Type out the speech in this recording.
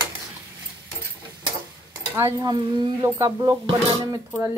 आज हम लोग का ब्लॉग बनाने में थोड़ा।